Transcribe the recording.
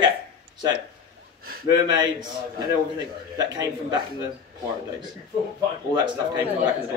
Okay, so mermaids and everything that came from back in the pirate days. All that stuff came from back in the